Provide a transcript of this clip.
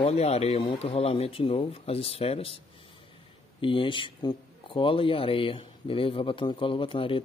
Cola e areia, monta o rolamento de novo, as esferas, e enche com cola e areia, beleza? Vai botando cola, vai botando areia.